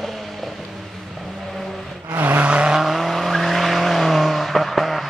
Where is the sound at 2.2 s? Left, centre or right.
Right.